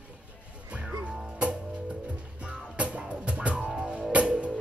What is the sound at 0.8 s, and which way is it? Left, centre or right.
Music, centre.